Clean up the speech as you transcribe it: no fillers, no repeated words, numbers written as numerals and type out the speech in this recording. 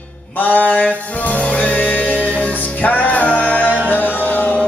My throat is kind of.